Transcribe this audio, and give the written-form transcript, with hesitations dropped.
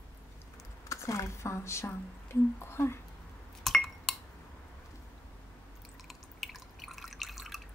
再放上冰块。